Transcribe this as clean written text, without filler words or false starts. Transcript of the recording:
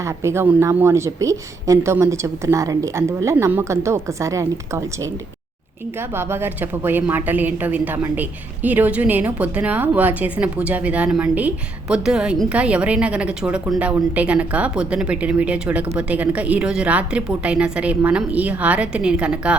హ్యాపీగా ఉన్నాము అని చెప్పి ఎంతోమంది చెబుతున్నారండి. అందువల్ల నమ్మకంతో ఒక్కసారి ఆయనకి కాల్ చేయండి. ఇంకా బాబాగారు చెప్పబోయే మాటలు ఏంటో విందామండి. ఈరోజు నేను పొద్దున చేసిన పూజా విధానం అండి. ఇంకా ఎవరైనా గనక చూడకుండా ఉంటే గనక, పొద్దున పెట్టిన వీడియో చూడకపోతే గనక, ఈరోజు రాత్రి పూట అయినా సరే మనం ఈ హారతిని కనుక